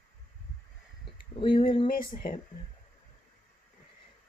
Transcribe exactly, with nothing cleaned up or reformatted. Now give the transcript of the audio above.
We will miss him.